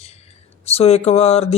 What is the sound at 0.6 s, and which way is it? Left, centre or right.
Speech, left.